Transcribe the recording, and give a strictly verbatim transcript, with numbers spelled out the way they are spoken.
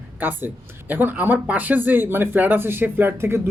কাছে। এখন আমার পাশে যে মানে ফ্ল্যাট আছে, সে ফ্ল্যাট থেকে।